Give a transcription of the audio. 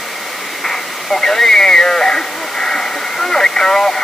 Okay, Victor Alpha.